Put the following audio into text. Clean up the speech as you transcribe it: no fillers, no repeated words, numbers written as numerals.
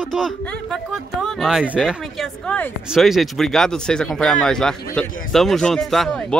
É, empacotou, né? Mas é. Como é que é as coisas? Isso aí, gente. Obrigado por vocês acompanharem nós lá. Tamo junto, tá? Boa.